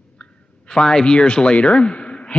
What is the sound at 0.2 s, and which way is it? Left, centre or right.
Speech, centre.